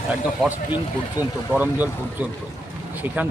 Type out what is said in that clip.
একদম hot spring পর্যন্ত, গরম জল পর্যন্ত, সেখান।